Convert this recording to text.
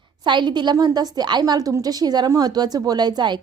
सायली तिला म्हणत असते, आई, मला तुमच्याशी जरा महत्त्वाचं बोलायचं आहे.